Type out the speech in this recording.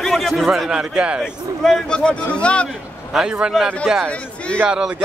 You running out of gas. How you running out of gas? You got all the gas.